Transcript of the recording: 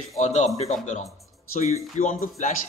or the update of the ROM. So if you want to flash